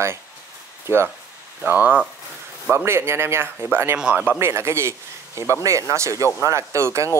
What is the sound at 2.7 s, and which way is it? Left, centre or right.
A man's voice, right.